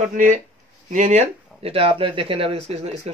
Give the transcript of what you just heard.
নিয়ে নিয়ে নিন, যেটা আপনার দেখেন, আমি স্ক্রিন।